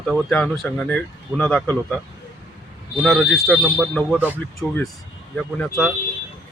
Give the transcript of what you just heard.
व त्या अनुषंगाने गुन्हा दाखल होता. गुन्हा रजिस्टर नंबर 90/24 या गुन्ह्याचा.